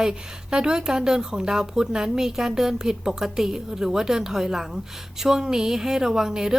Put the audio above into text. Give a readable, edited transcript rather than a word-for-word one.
และด้วยการเดินของดาวพุธนั้นมีการเดินผิดปกติ หรือว่าเดินถอยหลัง ช่วงนี้ให้ระวังในเรื่อง